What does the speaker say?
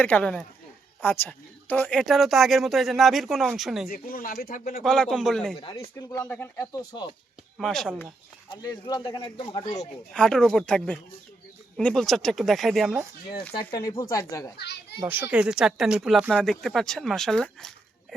কারণে। আচ্ছা, তো এটারও তো আগের মতো এই যে নাভির কোনো অংশ নেই, যে কোনো নাভি থাকবে না, গলা কম্বল নেই। আর স্কিন গুলান দেখেন এত সফট, মাশাআল্লাহ। আর লেজ গুলান দেখেন একদম হাঁটুর উপর, হাঁটুর উপর থাকবে। নিপুল চারটা একটু দেখাই দিই আমরা। যে চারটা নিপুল চার জায়গায়। দর্শক, এই যে চারটা নিপুল আপনারা দেখতে পাচ্ছেন মাশাআল্লাহ।